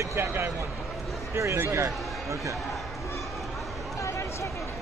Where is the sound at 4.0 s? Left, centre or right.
Left.